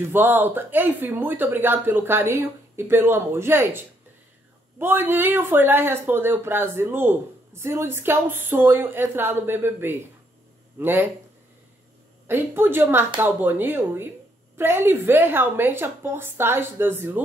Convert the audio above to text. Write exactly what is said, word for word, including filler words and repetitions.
De volta. Enfim, muito obrigado pelo carinho e pelo amor. Gente, Boninho foi lá e respondeu pra Zilu. Zilu disse que é um sonho entrar no B B B, né? A gente podia marcar o Boninho e pra ele ver realmente a postagem da Zilu.